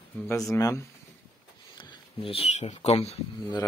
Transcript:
Bez zmian. Jeszcze w komp.